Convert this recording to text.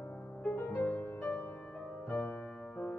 (no speech)